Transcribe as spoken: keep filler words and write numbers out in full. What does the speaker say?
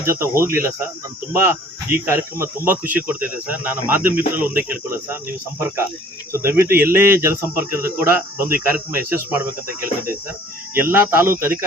ಜೊತೆ ಹೋಗ್ಲಿಲ್ಲ ಸರ್. ನಾನು ತುಂಬಾ ಈ ಕಾರ್ಯಕ್ರಮ ತುಂಬಾ ಖುಷಿ ಕೊಡ್ತಿದೆ ಸರ್. ನಾನು ಮಾಧ್ಯಮ ಮಿತ್ರರಲ್ಲಿ ಒಂದೇ ಕೇಳ್ಕೊಳ್ಳೋದು ಸರ್, ನೀವು ಸಂಪರ್ಕ. ಸೊ ದಯವಿಟ್ಟು ಎಲ್ಲೇ ಜನಸಂಪರ್ಕ ಇದ್ರೂ ಕೂಡ ಬಂದು ಈ ಕಾರ್ಯಕ್ರಮ ಯಶಸ್ಸು ಮಾಡ್ಬೇಕಂತ ಕೇಳ್ಕೊತೇನೆ ಸರ್. ಎಲ್ಲ ತಾಲೂಕು ಅಧಿಕಾರಿ.